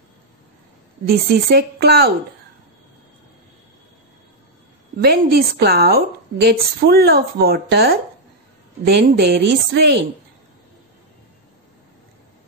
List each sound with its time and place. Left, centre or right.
1.0 s a woman's voice: right
4.9 s a woman's voice: right